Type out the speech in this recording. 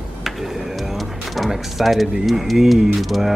Yeah, I'm excited to eat these, boy.